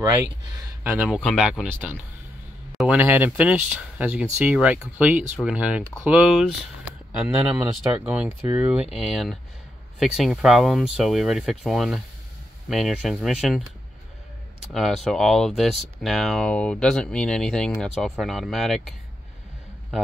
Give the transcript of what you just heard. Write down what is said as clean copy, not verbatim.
Write, and then we'll come back when it's done. I went ahead and finished. As you can see, write complete. So we're gonna head and close, and then I'm gonna start going through and fixing problems. So we already fixed one manual transmission. So all of this now doesn't mean anything. That's all for an automatic.